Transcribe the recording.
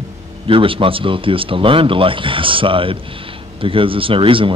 Your responsibility is to learn to like this side, because there's no reason why.